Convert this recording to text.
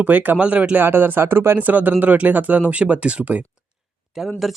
रुपये, कमाल दर भेटले 8060 रुपये आणि सर्वात दर भेटले 7932 रुपये. त्यानंतर.